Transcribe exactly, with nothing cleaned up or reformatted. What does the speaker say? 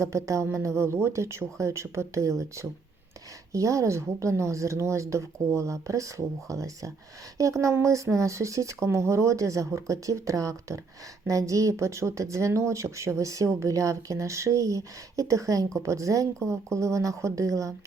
Запитав мене Володя, чухаючи потилицю. Я розгублено озирнулась довкола, прислухалася. Як навмисно на сусідському городі загуркотів трактор, надії почути дзвіночок, що висів у білявки на шиї, і тихенько подзенькував, коли вона ходила.